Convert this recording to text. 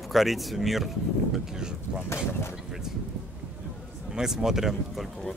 Покорить мир. Какие же планы еще могут быть? Мы смотрим только вот.